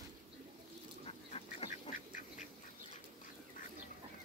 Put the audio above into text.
(no speech)